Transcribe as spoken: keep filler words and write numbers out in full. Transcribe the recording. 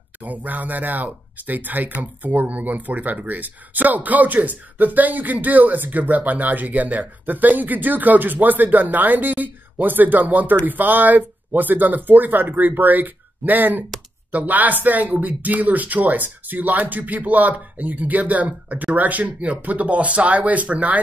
Don't round that out. Stay tight, come forward when we're going forty-five degrees. So coaches, the thing you can do, that's a good rep by Najee again there. The thing you can do, coaches, once they've done ninety, once they've done one thirty-five, once they've done the forty-five degree break, then the last thing will be dealer's choice. So you line two people up and you can give them a direction, you know, put the ball sideways for ninety.